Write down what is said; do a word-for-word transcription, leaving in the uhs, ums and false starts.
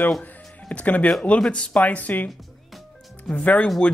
So it's gonna be a little bit spicy, very woodsy.